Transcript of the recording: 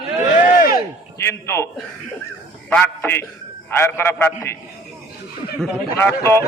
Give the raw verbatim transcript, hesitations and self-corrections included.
কিন্তু প্রার্থী, হায়ার করা প্রার্থী, ওনার তো।